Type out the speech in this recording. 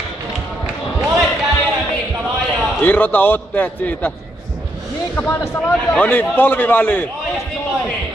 Puolet jäljellä, Miikka, vajaa. Irrota otteet siitä. Miikka, paina sitä lantioa. No niin, polvi väliin.